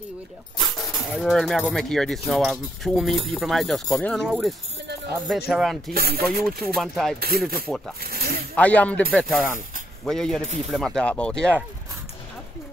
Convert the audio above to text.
Deal with you. I world me I go make hear this now. Through me people might just come. You don't know who this? A Veteran TV. Go YouTube and type Village Reporter. I am the veteran. Where you hear the people them talk about, yeah?